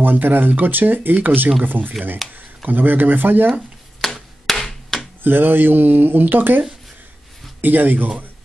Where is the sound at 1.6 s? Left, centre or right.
Right.